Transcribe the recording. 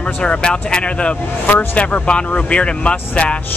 Are about to enter the first ever Bonnaroo Beard and Mustache.